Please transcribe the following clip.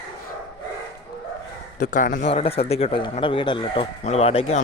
ഇത് കാണുന്നവരുടെ ശ്രദ്ധയ്ക്ക് കേട്ടോ, ഞങ്ങളുടെ വീടല്ല കേട്ടോ, നമ്മൾ വാടകയ്ക്ക്.